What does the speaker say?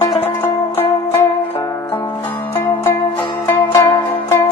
(no speech)